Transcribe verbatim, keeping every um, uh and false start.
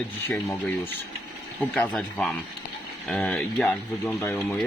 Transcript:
Dzisiaj mogę już pokazać Wam, jak wyglądają moje